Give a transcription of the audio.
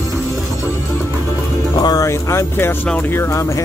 All right, I'm cashing out here. I'm